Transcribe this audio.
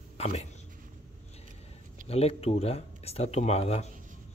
Amén. La lectura está tomada